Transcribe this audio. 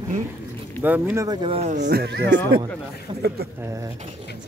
دا مینه ده که دا؟